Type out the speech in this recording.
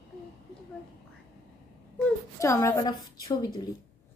চ আমরা কটা ছবি তুলি।